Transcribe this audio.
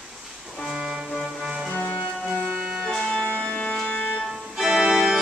(no speech)